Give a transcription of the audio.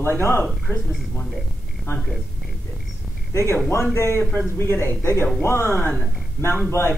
Like, oh, Christmas is one day. Hanukkah is 8 days. They get one day of presents, we get 8. They get one mountain bike.